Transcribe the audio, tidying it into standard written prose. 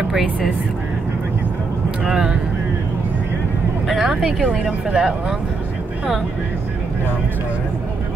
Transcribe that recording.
Braces. And I don't think you'll need them for that long. Huh? Yeah, I'm sorry.